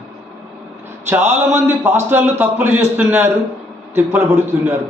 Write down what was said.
చాలామంది పాస్టర్లు తప్పులు చేస్తున్నారు, తిప్పలు పడుతున్నారు.